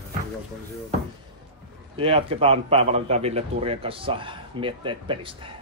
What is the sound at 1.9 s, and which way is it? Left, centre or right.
Speech, centre.